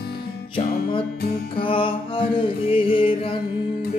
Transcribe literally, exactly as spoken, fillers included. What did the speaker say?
චමත්කාර හේරණ්ඩ.